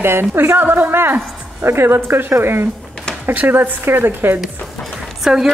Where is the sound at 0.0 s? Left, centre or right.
Right.